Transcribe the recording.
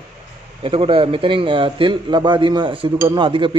එතකොට මෙතනින් තෙල් ලබා දීම සිදු කරනවා අධික.